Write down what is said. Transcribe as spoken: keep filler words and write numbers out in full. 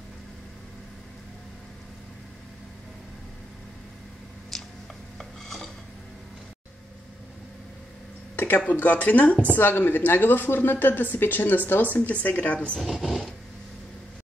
Така подготвена, слагаме веднага във фурната да се пече на сто и осемдесет градуса.